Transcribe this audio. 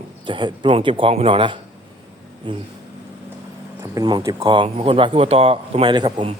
จะให้เป็นหม่องเก็บของพี่น้องนะ ทำเป็นหม่องเก็บของบางคนว่าคือว่าต่อตัวใหม่เลยครับผม